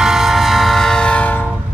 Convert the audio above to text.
(no speech)